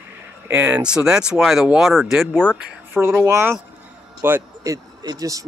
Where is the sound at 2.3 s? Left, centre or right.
Centre.